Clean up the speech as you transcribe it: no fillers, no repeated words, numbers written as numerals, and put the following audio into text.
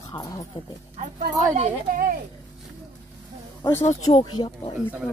खड़ा होके देख। और सब चौकिया पर।